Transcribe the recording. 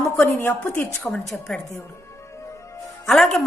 అమ్ముకొని నీ అప్పు తీర్చుకోమని చెప్పాడు దేవుడు. అలాగే.